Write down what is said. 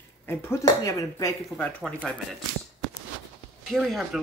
And put this in the oven and bake it for about 25 minutes. Here we have the